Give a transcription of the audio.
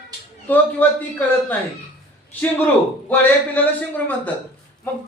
तो किंवा ती कळत नाही. शिंगरू, गोळ्या पिल्लाला शिंगरू म्हणतात. मग.